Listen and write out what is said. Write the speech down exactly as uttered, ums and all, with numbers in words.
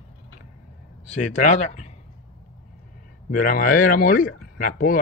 Se trata de la madera molida, las podas.